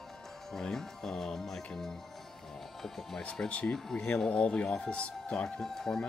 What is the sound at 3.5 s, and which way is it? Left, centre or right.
Speech, left.